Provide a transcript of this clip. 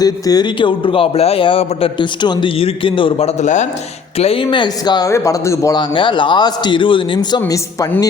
தெறிக்க விட்டுருக்காப்புல. ஏகப்பட்ட ட்விஸ்ட் வந்து இருக்குது இந்த ஒரு படத்தில். கிளைமேக்ஸ்க்காகவே படத்துக்கு போகலாங்க. லாஸ்ட் 20 நிமிஷம் மிஸ் பண்ணி.